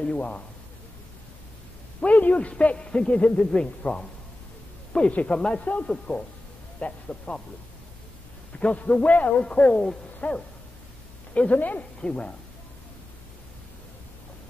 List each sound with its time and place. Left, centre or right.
0.0 s a man's voice: left
2.0 s a man's voice: left
3.8 s speech: left
4.9 s a man's voice: left
8.5 s a man's voice: left
12.0 s a man's voice: centre